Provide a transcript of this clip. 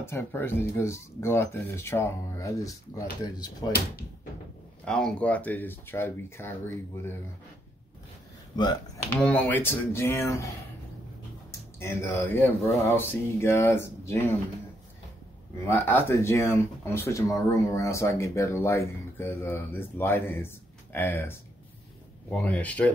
Type of person that just go out there and just try hard. I just go out there and just play. I don't go out there and just try to be Kyrie, whatever. But I'm on my way to the gym. And yeah, bro, I'll see you guys at the gym, man. After the gym, I'm switching my room around so I can get better lighting because this lighting is ass. Walking in a straight